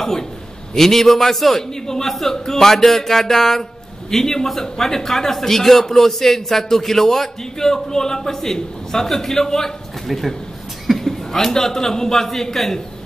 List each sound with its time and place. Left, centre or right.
0.0 s a man's voice: centre
1.6 s a man's voice: centre
10.0 s a man's voice: centre